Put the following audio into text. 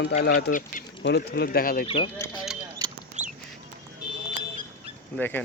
তাহলে হয়তো হলুদ হলুদ দেখা যাইতো। দেখেন।